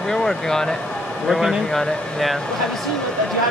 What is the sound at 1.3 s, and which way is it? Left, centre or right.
Speech, centre.